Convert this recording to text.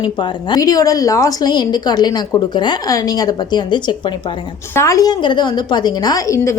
பண்ணி பாருங்கள். வீடியோட லாஸ்ட்லையும் எண்டு கார்ட்லையும் நான் கொடுக்குறேன். நீங்கள் அதை பற்றி வந்து செக் பண்ணி பாருங்கள். டாலியாங்கிறது வந்து பார்த்தீங்கன்னா இந்த